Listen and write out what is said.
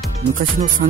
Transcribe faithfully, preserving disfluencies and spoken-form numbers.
昔の